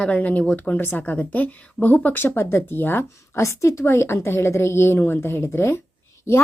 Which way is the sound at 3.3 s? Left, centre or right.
Left.